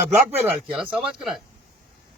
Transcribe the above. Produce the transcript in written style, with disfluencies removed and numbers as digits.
Black mail రాజకీయాలా, సామాజిక న్యాయం?